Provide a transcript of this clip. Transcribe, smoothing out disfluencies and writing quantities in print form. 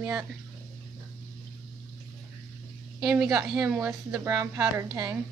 Yet. And we got him with the brown powdered tang.